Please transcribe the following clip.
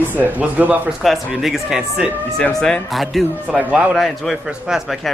He said, what's good about first class if your niggas can't sit? You see what I'm saying? I do. So why would I enjoy first class if I can't